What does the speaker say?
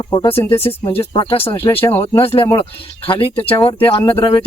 Photosynthesis म्हणजे प्रकाश संश्लेषण होत नसल्यामुळं खाली त्याच्यावर ते अन्नद्रव्य.